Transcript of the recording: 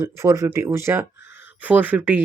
450 Usha, 450।